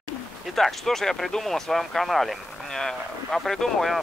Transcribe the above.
Итак, что же я придумал на своем канале? А придумал я на